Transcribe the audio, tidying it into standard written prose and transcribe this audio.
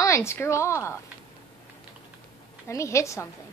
On, screw off. Let me hit something.